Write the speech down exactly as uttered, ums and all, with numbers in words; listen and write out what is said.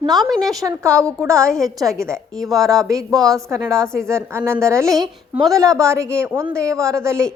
Nomination ಕಾವು ಕೂಡ ಹೆಚ್ಚಾಗಿದೆ. ಈ ವಾರ big boss Kannada season ಹನ್ನೊಂದರಲ್ಲಿ ಮೊದಲ ಬಾರಿಗೆ ಒಂದೇ ವಾರದಲ್ಲಿ.